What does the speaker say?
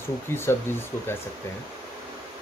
सूखी सब्जी जिसको कह सकते हैं।